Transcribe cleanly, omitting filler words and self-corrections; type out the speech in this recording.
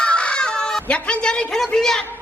약한 자를 괴롭히면.